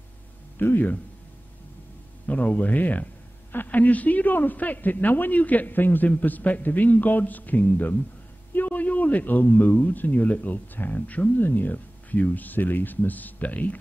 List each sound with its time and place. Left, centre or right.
0.6 s speech: left
2.2 s a man's voice: left